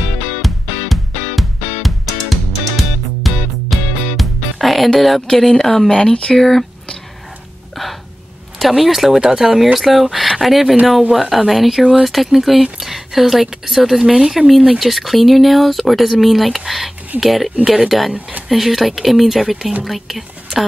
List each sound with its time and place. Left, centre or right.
0.4 s music: centre
5.3 s speech: centre
6.3 s speech: centre
7.7 s gasp: centre
8.5 s speech: centre